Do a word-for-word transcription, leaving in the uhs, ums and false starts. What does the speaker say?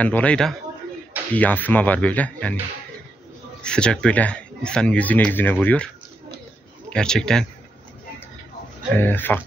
Dolayı da bir yansıma var böyle. Yani sıcak böyle insanın yüzüne yüzüne vuruyor. Gerçekten e, farklı.